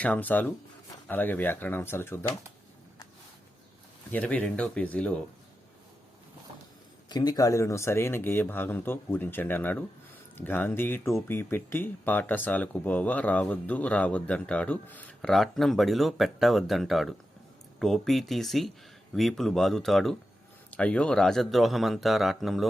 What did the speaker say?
అంశాలు అలాగే వ్యాకరణాంశాలు చూద్దాం. 22వ పేజీలో కింది ఖాళీలను సరైన గేయ భాగంతో పూరించండి అన్నాడు. గాంధీ టోపీ పెట్టి పాఠశాలకు బోవ రావద్దు రావద్దంటాడు, రాట్నం బడిలో పెట్టవద్దంటాడు, టోపీ తీసి వీపులు బాదుతాడు, అయ్యో రాజద్రోహమంతా రాట్నంలో.